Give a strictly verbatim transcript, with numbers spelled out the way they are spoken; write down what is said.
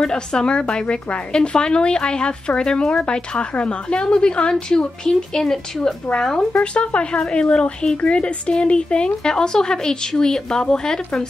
Of Summer by Rick Riordan. And finally, I have Furthermore by Tahereh Mafi. Now moving on to pink into brown. First off, I have a little Hagrid standee thing. I also have a Chewy bobblehead from